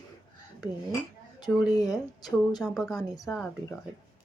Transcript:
ပြီးရင်ကြိုးလေးရဲ့ချိုးချောင်းဘက်ကနေစပြီးတော့။